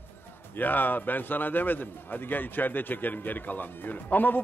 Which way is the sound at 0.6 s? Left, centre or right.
Left.